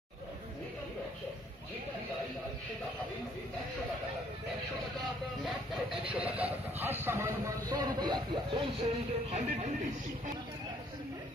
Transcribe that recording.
100 টাকা, 100 টাকা, মাত্র 100 টাকা। हर सामान 100 रुपया, होलसेल 100 रुपीज।